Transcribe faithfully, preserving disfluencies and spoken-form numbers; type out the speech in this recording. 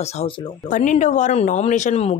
House లో. పన్నెండవ వారం నామినేషన్.